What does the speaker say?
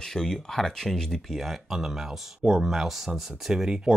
Show you how to change DPI on the mouse or mouse sensitivity or